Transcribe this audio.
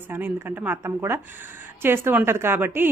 ఎందుకంటే మా అత్తమ్మ కూడా చేస్తూ ఉంటుంది కాబట్టి.